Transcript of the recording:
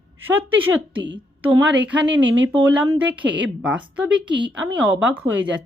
সত্যি সত্যি তোমার এখানে নেমে পড়লাম দেখে বাস্তবিকই আমি অবাক হয়ে যাচ্ছি।